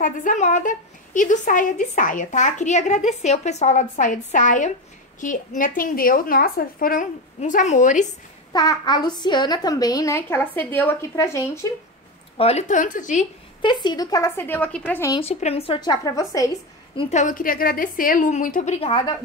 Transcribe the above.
Da Moda e do Saia de Saia, tá? Queria agradecer o pessoal lá do Saia de Saia, que me atendeu, nossa, foram uns amores, tá? A Luciana também, né, que ela cedeu aqui pra gente. Olha o tanto de tecido que ela cedeu aqui pra gente, pra me sortear pra vocês. Então, eu queria agradecer, Lu, muito obrigada.